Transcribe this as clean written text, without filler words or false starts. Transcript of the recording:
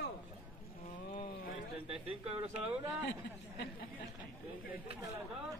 Pues 35 euros a la una, 35 a las dos.